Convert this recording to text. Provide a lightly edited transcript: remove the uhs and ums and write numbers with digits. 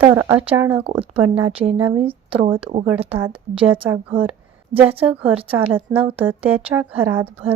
तर अचानक उत्पन्नाचे नवीन स्रोत उघडतात. ज्याचं घर चालत नव्हतं त्याच्या घरात.